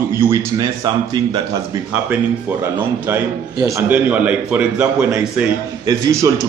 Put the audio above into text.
You witness something that has been happening for a long time, and then you are like, for example, when I say, as usual.